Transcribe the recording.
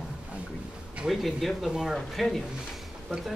Agreed. We can give them our opinion, but then.